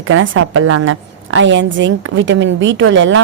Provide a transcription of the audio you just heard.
சிக்கனை சாப்பிட்லாங்க. Iron, zinc, vitamin B12 எல்லாம்.